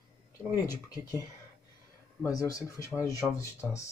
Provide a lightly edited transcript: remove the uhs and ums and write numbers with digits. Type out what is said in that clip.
Que eu não entendi porque que. Mas eu sempre fui chamado de Jovens Titãs.